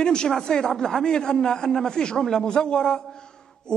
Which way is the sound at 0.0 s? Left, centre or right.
Centre.